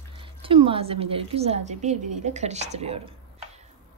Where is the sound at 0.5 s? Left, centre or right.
Centre.